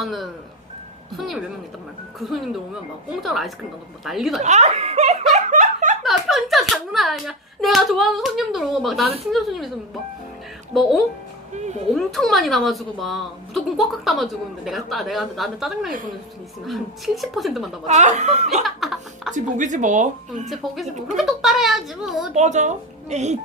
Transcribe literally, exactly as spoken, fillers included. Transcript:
나는 손님이 몇 명 있단 말이야. 그 손님들 오면 막 공짜로 아이스크림 나누고 막 난리도 아니야. 나 편차 장난 아니야. 내가 좋아하는 손님들 오고 막 나는 친절 손님 있으면 막, 뭐, 어? 뭐 엄청 많이 담아주고 막 무조건 꽉꽉 담아주고. 근데 내가 따, 내가 나한테 짜증나게 구는 손님 있으면 한 칠십 퍼센트만 담아줘. 지 복이지 뭐. 응, 제 거기서 뭐 그렇게 똑바로 해야지 뭐. 꺼져. 에이.